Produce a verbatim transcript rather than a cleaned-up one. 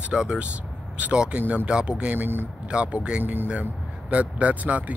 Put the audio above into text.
Others, stalking them, doppelganging, doppelganging them. That, that's not the